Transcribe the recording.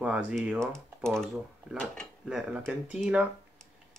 Quasi io poso la piantina.